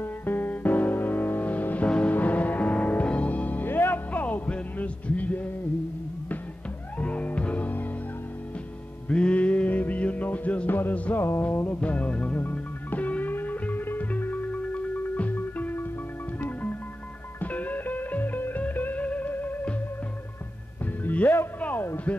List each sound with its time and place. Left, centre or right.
0.0 s music: left
7.0 s music: left
9.1 s music: centre
20.8 s music: left